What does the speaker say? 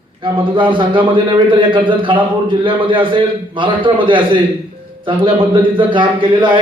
या मतदारसंघामध्ये नव्हे तर या कर्जत खालापूर जिल्ह्यामध्ये असेल, महाराष्ट्रामध्ये असेल, चांगल्या पद्धतीचं काम केलेलं आहे.